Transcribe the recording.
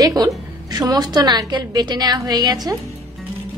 দেখুন, সমস্ত নারকেল বেটে নেওয়া হয়ে গেছে।